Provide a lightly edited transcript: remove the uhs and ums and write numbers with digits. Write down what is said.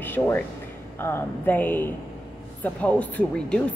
Short, they supposed to reduce.